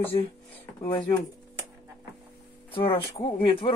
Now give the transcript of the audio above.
Мы возьмем творожку. У меня творог.